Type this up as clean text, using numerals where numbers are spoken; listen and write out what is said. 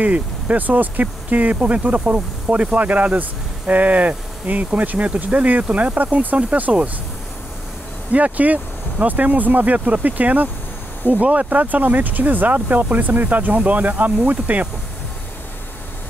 Pessoas que porventura forem flagradas em cometimento de delito, né, para condução de pessoas. E aqui nós temos uma viatura pequena. O Gol é tradicionalmente utilizado pela Polícia Militar de Rondônia há muito tempo.